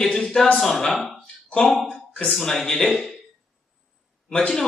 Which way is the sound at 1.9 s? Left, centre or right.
Left.